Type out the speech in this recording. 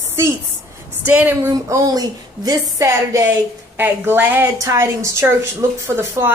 Seats, standing room only, this Saturday at Glad Tidings Church. Look for the flyer.